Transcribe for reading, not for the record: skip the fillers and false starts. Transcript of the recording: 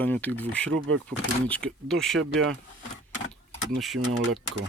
Tych dwóch śrubek, popielniczkę do siebie. Podnosimy ją lekko.